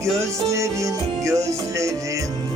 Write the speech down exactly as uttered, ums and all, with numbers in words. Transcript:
Gözlerin gözlerim.